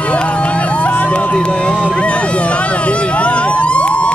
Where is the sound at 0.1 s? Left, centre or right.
Left.